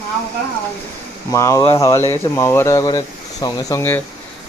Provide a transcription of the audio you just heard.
মা বাবার হাওয়া লেগেছে, মা বাবারা একবারে সঙ্গে সঙ্গে।